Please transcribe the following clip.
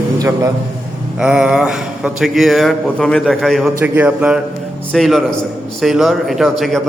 ইনশাল্লাহ। হচ্ছে গিয়ে প্রথমে দেখাই হচ্ছে গিয়ে আপনার সেইলর আছে। সেইলর এটা হচ্ছে গিয়ে আপনার।